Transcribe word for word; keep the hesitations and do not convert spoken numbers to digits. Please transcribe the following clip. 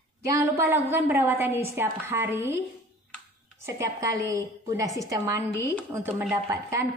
Jangan lupa lakukan perawatan ini setiap hari, setiap kali Bunda Sister mandi untuk mendapatkan.